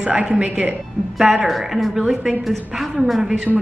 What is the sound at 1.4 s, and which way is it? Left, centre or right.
A woman's voice, centre.